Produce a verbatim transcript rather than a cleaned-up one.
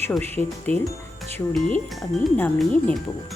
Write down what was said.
সর্ষের তেল ছড়িয়ে আমি নামিয়ে নেব।